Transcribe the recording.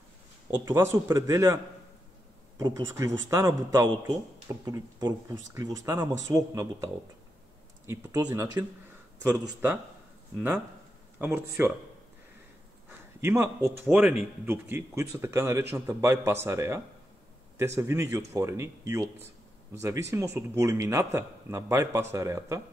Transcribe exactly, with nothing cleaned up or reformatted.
От това се определя пропускливостта на буталото, пропускливостта на масло на буталото. И по този начин твърдостта на амортисьора. Има отворени дупки, които са така наречената bypass area. Те са винаги отворени и от, в зависимост от големината на bypass ареята,